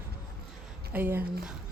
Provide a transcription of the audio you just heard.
Ayan.